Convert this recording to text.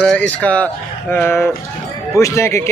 इसका पूछते हैं कि।